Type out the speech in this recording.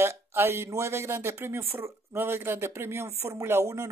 Hay nueve grandes premios en Fórmula 1.